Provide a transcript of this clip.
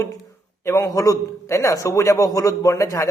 এবং হলুদ, তাই না? সবুজ এবং হলুদ বর্ণের ঝাঁঝালো।